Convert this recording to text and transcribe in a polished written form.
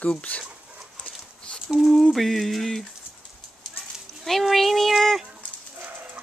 Scoobs. Scooby. Hi, Rainier.